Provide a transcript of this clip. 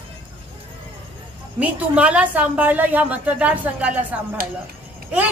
मी तुम्हाला सांभाळलं, ह्या मतदारसंघाला सांभाळलं. एक.